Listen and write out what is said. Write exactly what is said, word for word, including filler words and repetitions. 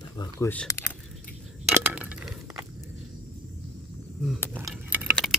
Bagus. Hmm.